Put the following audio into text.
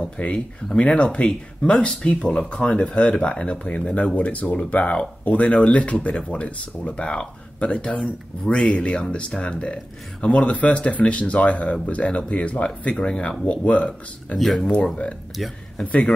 NLP. I mean, NLP, most people have kind of heard about NLP and they know what it's all about, or they know a little bit of what it's all about, but they don't really understand it. And one of the first definitions I heard was NLP is like figuring out what works and doing more of it. Yeah. And figuring